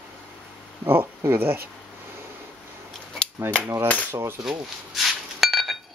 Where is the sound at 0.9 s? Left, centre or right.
Right.